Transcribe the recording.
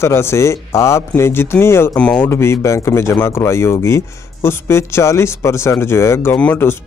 तरह से आपने जितनी अमाउंट भी बैंक में जमा करवाई होगी उस पर 40% जो है गवर्नमेंट उस।